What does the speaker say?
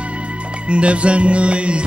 Đẹp dáng người.